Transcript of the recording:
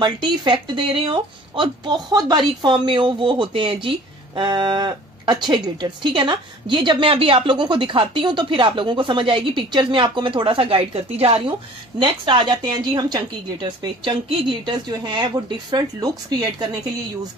Multi effect दे रहे हो और बहुत बारीक फॉर्म में हो, वो होते हैं जी अच्छे ग्लिटर्स, ठीक है ना। ये जब मैं अभी आप लोगों को दिखाती हूँ तो फिर आप लोगों को समझ आएगी, पिक्चर्स में आपको मैं थोड़ा सा गाइड करती जा रही हूँ। नेक्स्ट आ जाते हैं जी हम चंकी ग्लिटर्स पे। चंकी ग्लिटर्स जो हैं वो different looks create करने के लिए यूज